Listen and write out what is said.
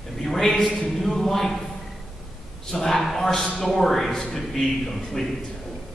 and be raised to new life so that our stories could be complete.